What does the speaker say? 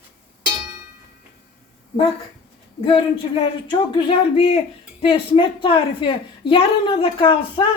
Bak, görüntüleri çok güzel bir pesmet tarifi. Yarına da kalsa.